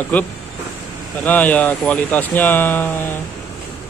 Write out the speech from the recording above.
Group, karena ya kualitasnya.